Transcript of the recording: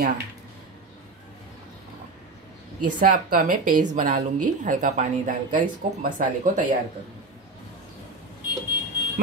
ये सब का मैं पेस्ट बना लूँगी, हल्का पानी डालकर इसको मसाले को तैयार करूँगी।